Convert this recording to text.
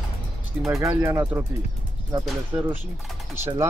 στη μεγάλη ανατροπή, στην απελευθέρωση της Ελλάδας.